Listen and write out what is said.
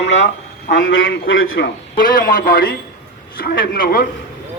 আমরা আন্দোলন করেছিলাম। আমার বাড়ি সাহেবনগর।